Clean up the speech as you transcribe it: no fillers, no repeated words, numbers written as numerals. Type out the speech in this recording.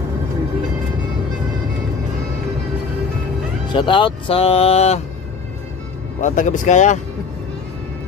Shout out sa mga taga Vizcaya.